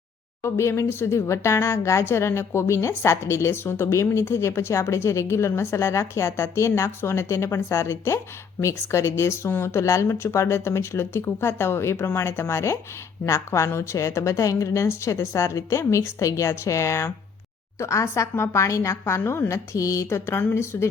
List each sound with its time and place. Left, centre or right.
0.4 s speech: left